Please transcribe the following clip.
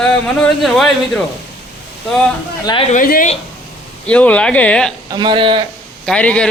મનોરંજન હોય મિત્રો. તો લાઇટ વહી જાય એવું લાગે અમારે કારીગર.